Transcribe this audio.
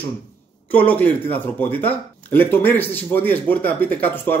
Και ολόκληρη την ανθρωπότητα. Λεπτομέρειες της συμφωνίας μπορείτε να πείτε κάτω στο.